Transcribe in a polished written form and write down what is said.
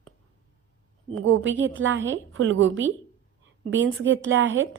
गोबी घेतला आहे, फुलगोबी, बीन्स घेतले आहेत.